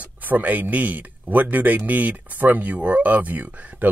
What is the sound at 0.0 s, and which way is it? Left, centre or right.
Speech, right.